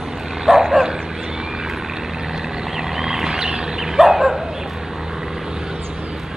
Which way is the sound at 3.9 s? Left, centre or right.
Centre.